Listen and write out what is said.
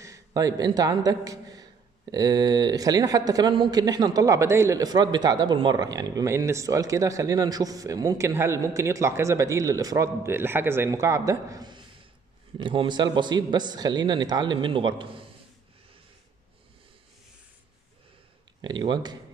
طيب انت عندك خلينا حتى كمان ممكن ان إحنا نطلع بدائل للافراد بتاع ده بالمرة، يعني بما ان السؤال كده خلينا نشوف هل ممكن يطلع كذا بديل للافراد لحاجة زي المكعب ده. هو مثال بسيط بس خلينا نتعلم منه برضه. ادي وجه.